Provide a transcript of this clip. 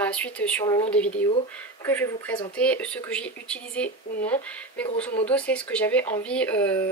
La suite sur le long des vidéos que je vais vous présenter ce que j'ai utilisé ou non, mais grosso modo c'est ce que j'avais envie.